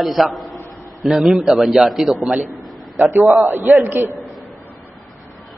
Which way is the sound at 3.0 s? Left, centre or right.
Right.